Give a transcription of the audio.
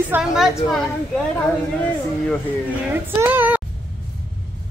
So much, man. I'm good. How are you? Nice seeing you here. You too.